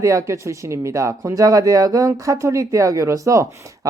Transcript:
대학교 출신입니다. 곤자가 대학은 카톨릭 대학교로서